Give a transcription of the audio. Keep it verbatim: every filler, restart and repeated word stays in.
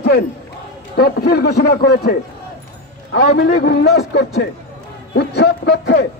তফসিল ঘোষণা করেছে, আওয়ামী লীগ উল্লাস করছে, উৎসব করছে।